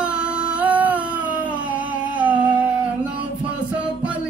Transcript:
Naupha Saopali.